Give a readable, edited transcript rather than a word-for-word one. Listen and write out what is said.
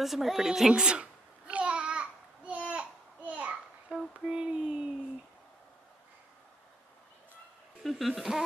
Those are my pretty things. Yeah. So pretty.